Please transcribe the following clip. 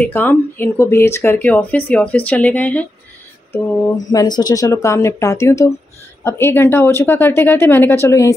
काम इनको भेज करके ऑफिस, ये ऑफिस चले गए हैं, तो मैंने सोचा चलो काम निपटाती हूँ। तो अब 1 घंटा हो चुका करते करते, मैंने कहा चलो यहीं।